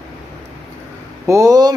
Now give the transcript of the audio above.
ஓம்.